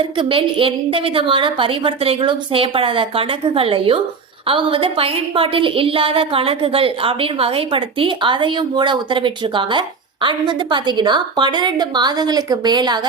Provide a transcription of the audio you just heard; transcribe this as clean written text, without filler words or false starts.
அதற்கு மேல் எந்த விதமான பரிவர்த்தனைகளும் செய்யப்படாத கணக்குகளையும் அவங்க வந்து பயன்பாட்டில் இல்லாத கணக்குகள் அப்படின்னு வகைப்படுத்தி அதையும் மூட உத்தரவிட்டிருக்காங்க. அண்ட் வந்து பாத்தீங்கன்னா 12 மாதங்களுக்கு மேலாக